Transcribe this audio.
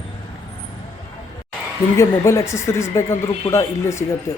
ನಿಮಗೆ mobile accessories ಬೇಕಂದ್ರೂ ಕೂಡ ಇಲ್ಲೇ ಸಿಗತ್ತೆ.